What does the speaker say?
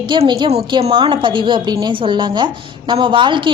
மிக மிக முக்கியமான பதிவு அப்படின்னே சொல்லாங்க. நம்ம வாழ்க்கை.